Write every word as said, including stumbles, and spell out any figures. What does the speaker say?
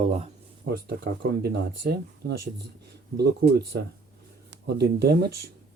Ось така комбінація. Значить, блокується один damage.